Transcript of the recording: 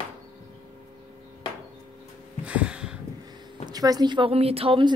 Ich weiß nicht, warum hier Tauben sind.